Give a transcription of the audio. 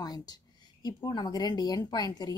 Point. இப்போது நமக்கு ரெண்டு எண்ட் பாயிண்ட் தெரியும்.